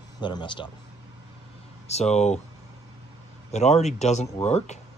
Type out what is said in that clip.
that are messed up. So it already doesn't work.